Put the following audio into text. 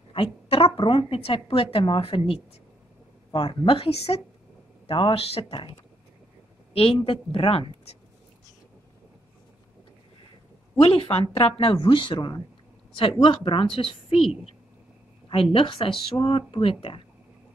Hy trap rond met sy pote, maar verniet. Waar Muggie sit, daar sit hy. En dit brand. Olifant trap nou woes rond. Sy oog brand soos vuur. Hy lig sy swaar pote.